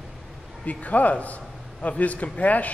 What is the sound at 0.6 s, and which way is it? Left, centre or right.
A man's voice, left.